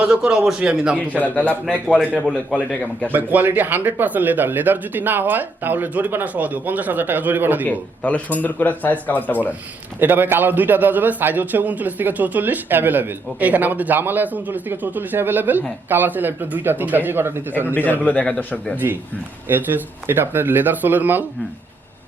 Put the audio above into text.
যোগাযোগ করে অবশ্যই আমি দাম ইনশাআল্লাহ। তাহলে আপনি কোয়ালিটি বলে, কোয়ালিটি কেমন কি? ভাই, quality 100% leather. Leather যদি না হয় তাহলে জরিমানা সহ দিব, 50,000 টাকা জরিমানা দিব। তাহলে সুন্দর করে সাইজ কালারটা বলেন। এটা ভাই কালার দুইটা দেওয়া যাবে, সাইজ হচ্ছে 39 থেকে 44 অ্যাভেলেবেল। এখানে আমাদের জামালা আছে 39 থেকে 44 অ্যাভেলেবেল। কালার চাইলে আপনি দুইটা তিনটা যে কটা নিতে চান নিতে ডিজাইনগুলো দেখা দর্শকদের। জি, এটা হচ্ছে, এটা আপনার লেদার সোলের মাল।